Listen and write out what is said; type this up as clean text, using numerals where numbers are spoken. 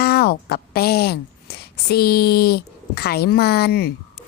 าวกับแป้ง 4. ไขมัน